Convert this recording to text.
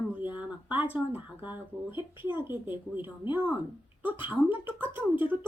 막 빠져나가고 회피하게 되고 이러면 또 다음날 똑같은 문제로 또.